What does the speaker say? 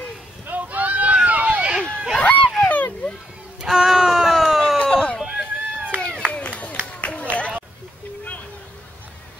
Go, go, go! Oh!